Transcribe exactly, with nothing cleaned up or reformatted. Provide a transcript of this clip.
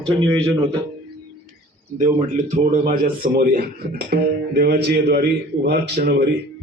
मोठं नियोजन होतं. देव म्हटले, थोडं माझ्या समोर या. देवाची द्वारी उभा क्षणभरी.